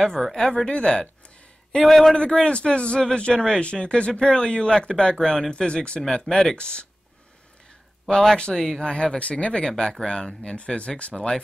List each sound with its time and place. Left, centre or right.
0.0 s speech: centre
1.8 s speech: centre
2.4 s speech: left; by 6.5 s centre
6.5 s speech: left
8.1 s speech: centre
8.8 s speech: left
9.7 s speech: centre; by 11.2 s left